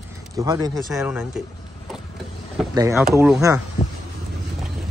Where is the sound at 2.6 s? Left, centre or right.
Centre.